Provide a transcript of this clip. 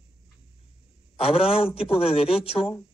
Habrá un tipo de derecho.